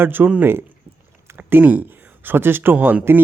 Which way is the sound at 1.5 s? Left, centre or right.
Right.